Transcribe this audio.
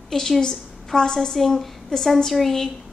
Issues processing the sensory.